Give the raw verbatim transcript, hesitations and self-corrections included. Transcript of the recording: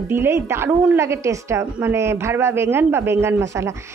দিলেই দারুণ লাগে টেস্টটা, মানে ভারবা বেঙ্গান বা বেঙ্গান মশলা।